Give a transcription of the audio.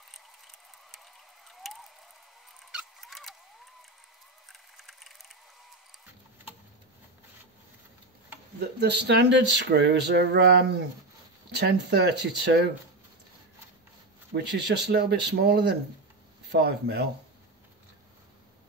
The standard screws are 10/32, which is just a little bit smaller than 5 mil.